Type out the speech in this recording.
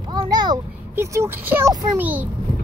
Oh no, he's too chill for me.